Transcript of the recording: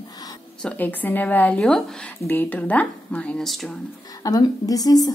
So എക്സിന്റെ value greater than -2 ആണ്. അപ്പം this is.